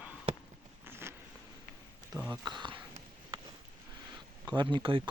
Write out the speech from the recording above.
Так. Карніка і.